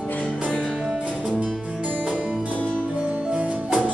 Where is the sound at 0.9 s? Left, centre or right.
Right.